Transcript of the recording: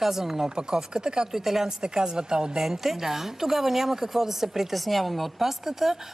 Казано на опаковката, както италианците казват ал денте, Да. Тогава няма какво да се притесняваме от пастата.